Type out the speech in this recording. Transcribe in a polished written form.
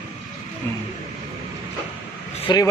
Free.